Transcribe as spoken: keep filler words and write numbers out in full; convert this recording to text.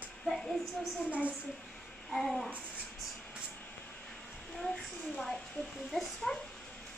But it's also nice and light. Nice and light would be this one.